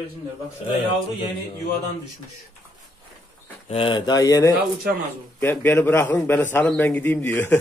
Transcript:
Güvercinler. Bak şurada yavru yeni yuvadan düşmüş. He, daha yeni. Daha uçamaz o. Beni bırakın, beni salın, ben gideyim diyor.